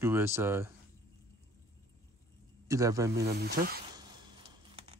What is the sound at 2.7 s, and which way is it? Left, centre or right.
Speech, centre.